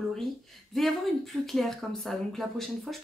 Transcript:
Il devait y avoir une plus claire comme ça, donc la prochaine fois je